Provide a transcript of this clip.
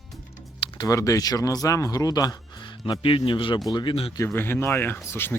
Твердий чорнозем, груда. На півдні вже були відгуки, вигинає сошники.